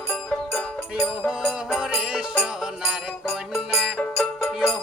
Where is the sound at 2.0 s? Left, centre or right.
Right.